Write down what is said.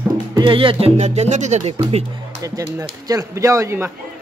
ये जन्नत, जन्नत इधर देखो, ये जन्नत। चल बजाओ जी माँ।